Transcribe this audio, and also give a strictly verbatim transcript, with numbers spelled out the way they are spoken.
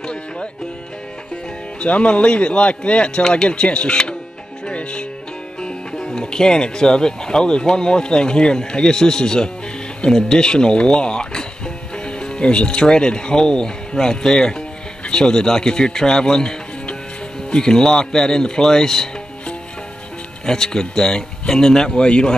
Pretty slick. So I'm gonna leave it like that till I get a chance to show Trish the mechanics of it. Oh, there's one more thing here, and I guess this is a an additional lock. There's a threaded hole right there so that, like, if you're traveling, you can lock that into place. That's a good thing. And then that way you don't have